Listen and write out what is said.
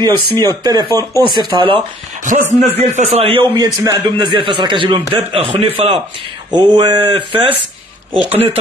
والسميه والتليفون ونصيفطها لها. خلاص الناس ديال فاس راه يوميا تما عندهم الناس ديال فاس راه كنجيب لهم الذهب، خنيفره وفاس وقنيطره.